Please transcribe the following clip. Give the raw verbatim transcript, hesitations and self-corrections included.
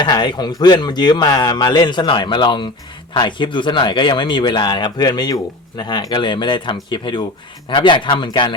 หาของเพื่อนมายืมมามาเล่นซะหน่อยมาลองถ่ายคลิปดูซะหน่อยก็ยังไม่มีเวลานะครับเพื่อนไม่อยู่นะฮะก็เลยไม่ได้ทำคลิปให้ดูนะครับอยากทำเหมือนกัน